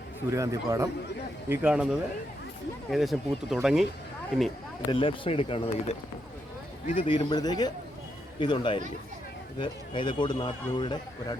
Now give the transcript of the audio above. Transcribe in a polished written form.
സൂര്യകാന്തി പാടം. ഈ കാണുന്നത് ഏകദേശം പൂത്ത് തുടങ്ങി. ഇനി ഇതിന്റെ ലെഫ്റ്റ് സൈഡിൽ കാണുന്നത് ഇത് തീരുമ്പോഴത്തേക്ക് ഇതുണ്ടായിരിക്കും. ഇത് കൈതക്കോട് നാട്ടിലൂടെ ഒരു.